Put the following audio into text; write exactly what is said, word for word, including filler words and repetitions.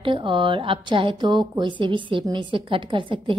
और आप चाहे तो कोई से भी शेप में इसे कट कर सकते हैं।